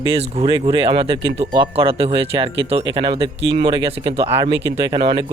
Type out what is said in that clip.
বেশ ঘুরে ঘুরে আমাদের কিন্তু ওয়াক করাতে হয়েছে আর কি। তো এখানে আমাদের কিং মরে গেছে, কিন্তু আর্মি কিন্তু এখানে অনেক।